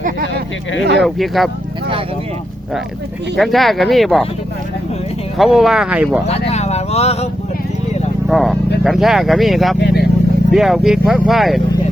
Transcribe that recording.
นี่เดียวพริกครับ กัญชาก็มีบ่ เขาบ่ว่าให้บ่ อ๋อกัญชาก็มีครับ เบี้ยวพริกผักไผ่